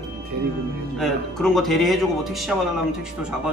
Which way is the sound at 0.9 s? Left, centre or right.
Centre.